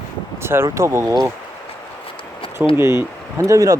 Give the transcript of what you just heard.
잘 훑어보고 좋은 게 한 점이라도.